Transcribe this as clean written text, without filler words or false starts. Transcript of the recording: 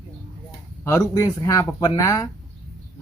ហើយរូបរាងសង្ហាប៉ុណ្ណា។